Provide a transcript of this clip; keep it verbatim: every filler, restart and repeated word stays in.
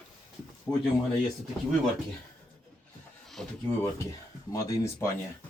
Потім у мене є такі виварки. Отакі виварки. Made in Іспанія.